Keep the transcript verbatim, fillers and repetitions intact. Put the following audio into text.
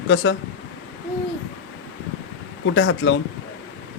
कसं? कुठे हात लावून?